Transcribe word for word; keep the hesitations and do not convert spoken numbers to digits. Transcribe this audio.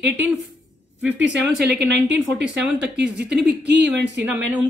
अठारह सौ सत्तावन से लेकर उन्नीस सौ सैंतालीस तक की जितनी भी की इवेंट्स थी ना, मैंने उन।